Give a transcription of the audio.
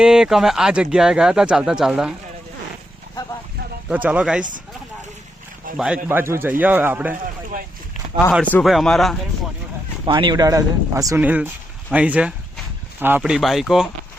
એક અમે આ જગ્યાએ ગયા હતા ચાલતા ચાલતા. તો ચલો ગાઈસ, બાઇક બાજુ જઈએ હવે આપણે. આ હર્ષુભાઈ અમારા પાણી ઉડાડે છે. આ સુનિલ અહીં છે. આ આપણી બાઈકો.